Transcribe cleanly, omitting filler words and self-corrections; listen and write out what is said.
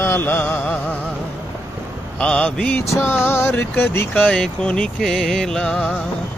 आला, हा विचार कधी काय कोणी केला.